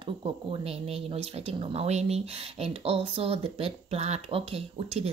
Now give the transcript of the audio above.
Ugogo Nene, you know, is fighting Nomaweni, and also the bad blood. Okay, uthi.